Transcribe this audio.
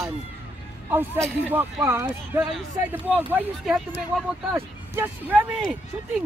Outside the box pass, the inside the ball. Why you still have to make one more touch? Just ram it. Shooting.